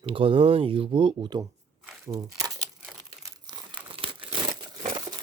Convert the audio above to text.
이거는 유부 우동.